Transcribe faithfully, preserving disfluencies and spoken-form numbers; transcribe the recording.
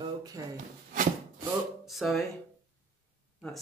Okay. Oh, sorry. That's